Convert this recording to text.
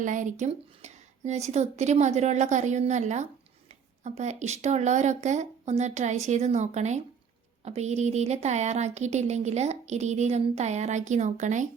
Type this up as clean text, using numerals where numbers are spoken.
നല്ലതായിരിക്കും. എന്ന് വെച്ചാൽ ഇത് ഒത്തിരി മധുരമുള്ള കറിയൊന്നുമല്ല. അപ്പോൾ ഇഷ്ടമുള്ളവരൊക്കെ ഒന്ന് ട്രൈ ചെയ്ത് നോക്കണേ. അപ്പോൾ ഈ രീതിയിൽ തയ്യാറാക്കിയിട്ടില്ലെങ്കിൽ ഈ രീതിയിലൊന്ന് തയ്യാറാക്കി നോക്കണേ.